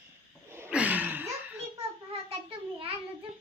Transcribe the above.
झोपली पप्पा, हो का तुम्ही? आणू.